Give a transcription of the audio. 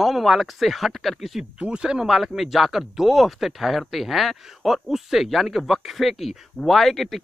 ममालिक से हटकर किसी दूसरे ममालिक में जाकर 2 हफ्ते ठहरते हैं और उससे यानी कि वक्फे की वाई के।